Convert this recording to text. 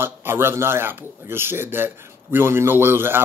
I'd rather not Apple. I just said that we don't even know whether it was an